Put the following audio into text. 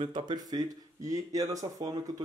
Tá perfeito e é dessa forma que eu estou.